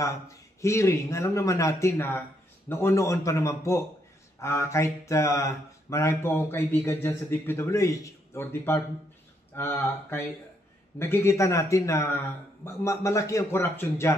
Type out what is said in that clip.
Hearing, alam naman natin na noon-noon pa naman po, kahit marami po akong kaibigan dyan sa DPWH or Department, nakikita natin na malaki ang corruption dyan.